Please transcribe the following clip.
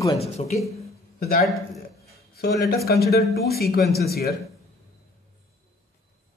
Sequences. Okay, so let us consider two sequences here.